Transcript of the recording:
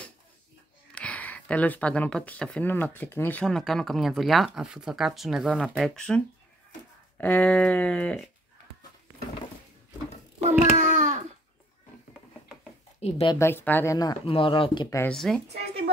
Τέλος πάντων, οπότε τους αφήνω να ξεκινήσω να κάνω καμιά δουλειά, αφού θα κάτσουν εδώ να παίξουν. Μαμά. Η Μπέμπα έχει πάρει ένα μωρό και παίζει.